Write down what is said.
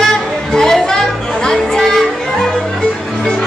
Over and under.